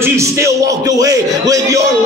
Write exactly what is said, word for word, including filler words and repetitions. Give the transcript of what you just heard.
You still walked away with your